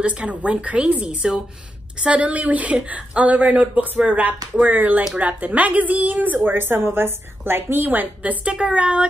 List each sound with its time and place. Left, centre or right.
0.0 s a woman's voice: right
8.5 s speech: right